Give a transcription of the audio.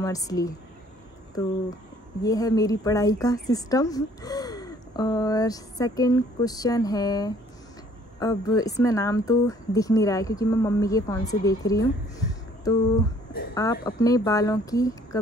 Commerce ली। तो ये है मेरी पढ़ाई का सिस्टम। और सेकंड क्वेश्चन है, अब इसमें नाम तो दिख नहीं रहा है क्योंकि मैं मम्मी के फ़ोन से देख रही हूँ। तो आप अपने बालों की